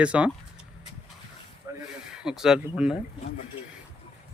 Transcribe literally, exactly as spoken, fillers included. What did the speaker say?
చేసాం. ఒకసారి చూడండి.